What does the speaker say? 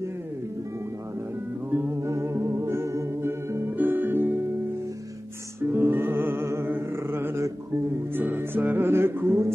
Țărănăcuță, țărănăcuță.